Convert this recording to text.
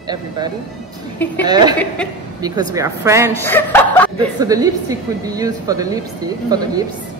Everybody. Because we are French. So the lipstick will be used for the lipstick, for the lips.